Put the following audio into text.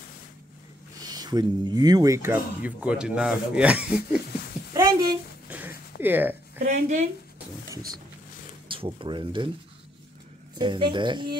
When you wake up, you've got enough. Yeah. Brandon. Yeah. Brandon. It's for Brandon. And thank you.